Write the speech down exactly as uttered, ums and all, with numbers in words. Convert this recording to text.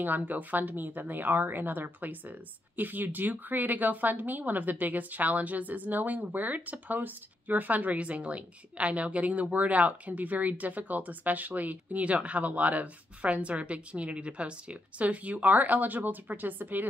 On GoFundMe than they are in other places. If you do create a GoFundMe, one of the biggest challenges is knowing where to post your fundraising link. I know getting the word out can be very difficult, especially when you don't have a lot of friends or a big community to post to. So if you are eligible to participate